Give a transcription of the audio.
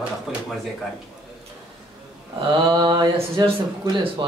د خپلې مرضۍ کار کوي؟ یا سجر صاحب، ښکلی سوال.